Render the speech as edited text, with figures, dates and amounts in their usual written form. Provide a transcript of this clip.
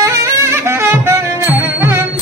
(no speech)